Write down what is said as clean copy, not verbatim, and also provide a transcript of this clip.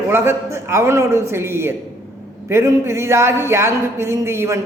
உலகத்து அவனோடு செலியர் பெரும் பிரிதாகி யாங்கு பிரிந்து இவன்.